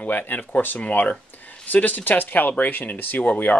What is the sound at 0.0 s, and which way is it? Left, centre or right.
Speech, left.